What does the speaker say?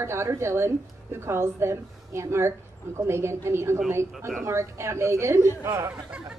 Daughter Dylan, who calls them Aunt Mark, Uncle Megan, I mean Uncle Mike, Uncle Mark, Aunt Megan.